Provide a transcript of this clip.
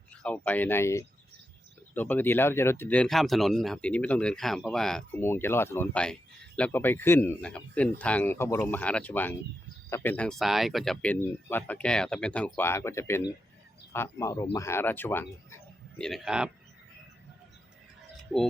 เข้าไปใน โดยปกติแล้วจะเดินข้ามถนนนะครับทีนี้ไม่ต้องเดินข้ามเพราะว่าอุโมงค์จะลอดถนนไป แล้วก็ไปขึ้นนะครับ ขึ้นทางพระบรมมหาราชวัง ถ้าเป็นทางซ้ายก็จะเป็นวัดพระแก้ว ถ้าเป็นทางขวาก็จะเป็น พระบรมมหาราชวัง นี่นะครับ อุ